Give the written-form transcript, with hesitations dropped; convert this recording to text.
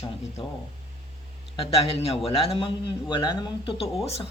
Ito. At dahil nga wala namang totoo sa